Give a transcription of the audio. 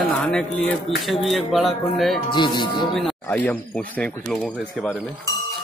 नहाने के लिए पीछे भी एक बड़ा कुंड है। जी जी जी। वो भी। आइए हम पूछते हैं कुछ लोगों से इसके बारे में।